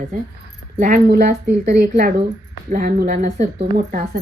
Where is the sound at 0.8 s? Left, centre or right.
Right.